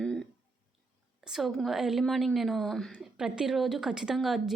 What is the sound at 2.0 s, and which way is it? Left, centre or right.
Speech, centre.